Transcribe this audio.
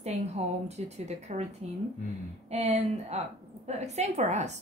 Staying home due to the quarantine. And same for us.